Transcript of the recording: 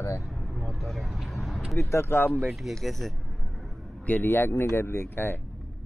अभी तक काम बैठी है, कैसे कि रिएक्ट नहीं कर रही है, क्या है?